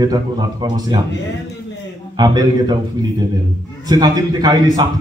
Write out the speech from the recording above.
Gentan kòmanse aplike. Abèl gentan ofri Letènèl. Sètadi m te ka rele sa.